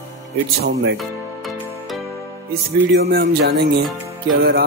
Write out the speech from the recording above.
It's homemade. इस video में हम जानेंगे कि अगर आप।